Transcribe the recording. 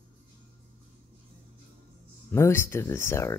Most of the sour